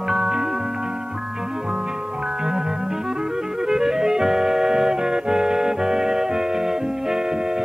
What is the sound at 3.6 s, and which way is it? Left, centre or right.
Music, centre.